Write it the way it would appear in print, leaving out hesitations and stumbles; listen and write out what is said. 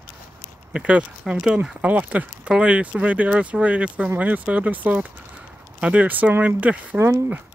Because I've done a lot of police videos recently, so I just thought I'd do something different.